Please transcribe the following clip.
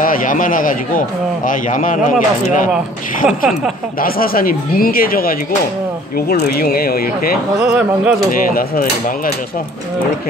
야마나 가지고, 아, 야마난 게 아니라 야마. 좀 나사산이 뭉개져 가지고 요걸로 이용해요. 이렇게. 나사산이 망가져서. 네, 나사산이 망가져서 이렇게.